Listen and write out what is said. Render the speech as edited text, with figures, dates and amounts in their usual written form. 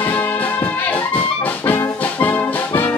(no speech)